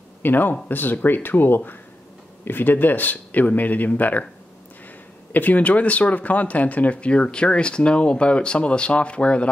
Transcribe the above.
You know, this is a great tool. If you did this, it would make it even better. If you enjoy this sort of content and if you're curious to know about some of the software that